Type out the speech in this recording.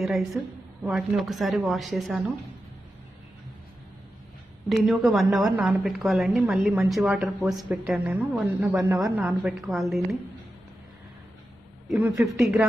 Rice వాటిని ఒకసారి wash చేశాను. దీన్ని ఒక 1 అవర్ నానబెట్టుకోవాలండి. మళ్ళీ మంచి వాటర్ పోసి పెట్టాను నేను. 1 అవర్ నానబెట్టుకోవాలి దీన్ని. ఇవి 50 గ్రామ్స్.